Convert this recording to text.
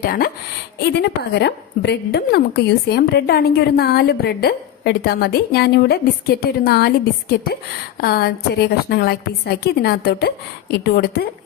ആണ്. ഇതിന് പകരം ബ്രെഡും നമുക്ക് യൂസ് ചെയ്യാം. ബ്രെഡ് ആണെങ്കിൽ ഒരു 4 ബ്രെഡ് എടുത്താൽ മതി. ഞാനിവിടെ ബിസ്ക്കറ്റ് ഒരു 4 ബിസ്ക്കറ്റ് ചെറിയ കഷ്ണങ്ങളാക്കി പീസാക്കി ഇതിനകത്തോട്ട് ഇട്ട് കൊടുത്ത്.